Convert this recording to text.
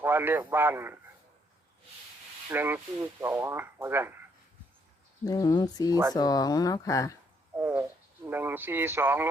ว่าเลขบ้าน142ว่าซั่น 142เนาะค่ะ เออ142